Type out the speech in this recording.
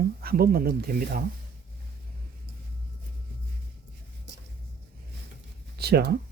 한 번만 넣으면 됩니다. 자,